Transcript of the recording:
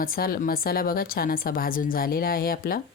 मसाला बघा छान असा भाजून झालेला आहे आपला.